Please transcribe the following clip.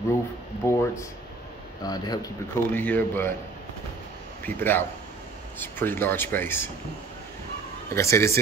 Roof boards to help keep it cool in here, but peep it out. It's a pretty large space. Like I said, this